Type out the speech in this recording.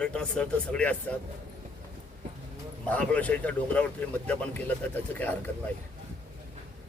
पर्यटन स्थळ तर सगळे असतात. महाबळेश्वरच्या डोंगरावर तुम्ही मद्यपान केलं तर त्याचं काही हरकत नाही.